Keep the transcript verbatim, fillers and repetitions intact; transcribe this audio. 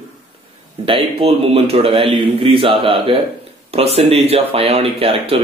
Dipole மூமெண்டோட value increase ஆக ஆக percentage of ionic character.